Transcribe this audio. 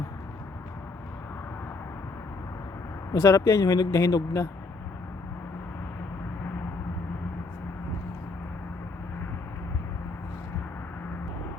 Masarap yan, yung hinog na hinog na.